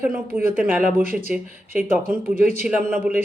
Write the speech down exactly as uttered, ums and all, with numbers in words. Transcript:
এখানেও পুজোতে মেলা বসেছে, সেই তখন পুজোয় ছিলাম না বলে।